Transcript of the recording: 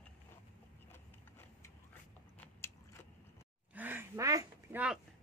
มา พี่น้อง